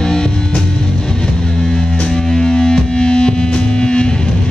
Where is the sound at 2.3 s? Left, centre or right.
Centre.